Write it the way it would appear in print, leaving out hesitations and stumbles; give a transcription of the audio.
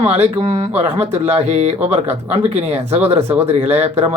அலைக்கும் வரஹ்மத்துல்லாஹி வபரகாத்து. அன்புக்கினிய சகோதர சகோதரிகளே, பிரம